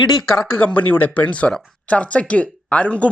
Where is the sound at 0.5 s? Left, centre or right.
Left.